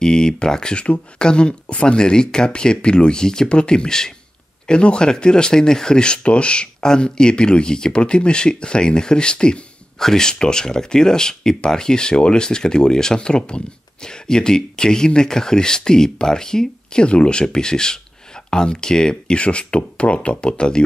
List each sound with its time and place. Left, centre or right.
0.0 s speech: centre